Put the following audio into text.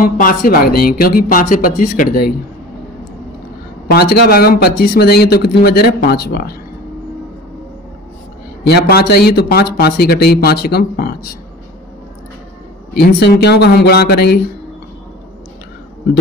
हम 5 से भाग देंगे क्योंकि 5 से 25 कट जाएगी। 5 का भाग हम 25 में देंगे तो कितनी बार जा रहा है, 5 बार। यहाँ 5 आई तो 5 5 से कटेगी, 5 एकम 5। इन संख्याओं का हम गुणा करेंगे।